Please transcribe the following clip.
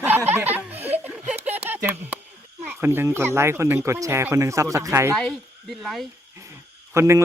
เจ็บ คนหนึ่งกดไลค์ คนหนึ่งกดแชร์ คนหนึ่ง subscribe ไลค์ dislike คนหนึ่ง